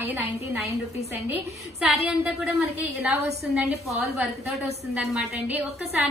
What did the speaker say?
99 rupees అండి. శారీ అంతా కూడా మనకి ఇలా వస్తుందండి, పాల్ వర్క్ తోటి వస్తుంది అనమాట అండి. ఒక్కసారి.